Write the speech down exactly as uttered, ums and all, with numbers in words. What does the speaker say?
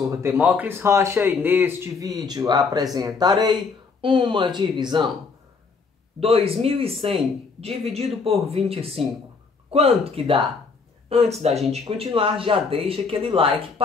Demóclis Rocha e neste vídeo apresentarei uma divisão. dois mil e cem dividido por vinte e cinco, quanto que dá? Antes da gente continuar, já deixa aquele like.